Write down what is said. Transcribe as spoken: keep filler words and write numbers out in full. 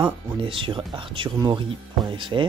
On est sur arthur maury point F R.